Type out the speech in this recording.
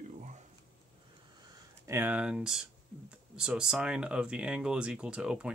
And so sine of the angle is equal to 0.